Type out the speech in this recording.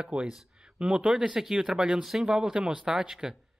Coisa. Um motor desse aqui, eu trabalhando sem válvula termostática,